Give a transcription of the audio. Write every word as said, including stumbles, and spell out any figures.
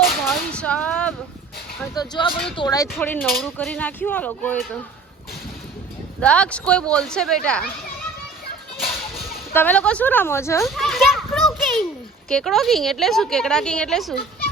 ભાઈ સાહેબ, હવે તો જો આ બધું તોડાઈ થોડી નવરું કરી નાખ્યું આ લોકોએ તો. દક્ષ, કોઈ બોલશે બેટા. તમે લોકો શું રમો છો? કેકડો કિંગ. કેકડો કિંગ એટલે શું? કેકડા કિંગ એટલે શું?